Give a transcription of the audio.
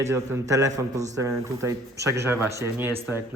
Ten telefon pozostawiony tutaj przegrzewa się, nie jest to jak